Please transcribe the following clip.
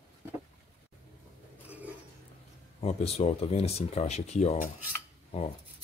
Ó, pessoal, tá vendo esse encaixe aqui, ó? Ó.